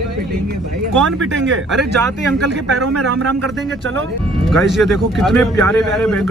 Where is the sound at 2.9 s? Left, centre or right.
Right.